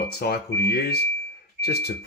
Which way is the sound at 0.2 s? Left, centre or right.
Left.